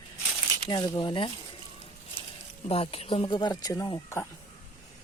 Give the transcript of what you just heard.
ഇനി അതുപോലെ ബാക്കിയുള്ളത് നമുക്ക് പറിച്ച് നോക്കാം.